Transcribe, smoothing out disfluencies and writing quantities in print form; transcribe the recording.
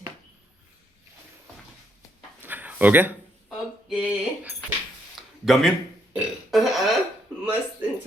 Okay. Okay. ગમ્યું? હા, મસ્ત.